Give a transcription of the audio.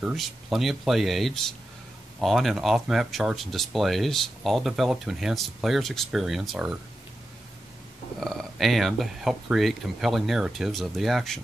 Plenty of play aids, on and off-map charts and displays, all developed to enhance the player's experience and help create compelling narratives of the action.